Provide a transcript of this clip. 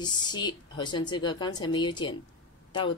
吸，好像这个刚才没有剪到。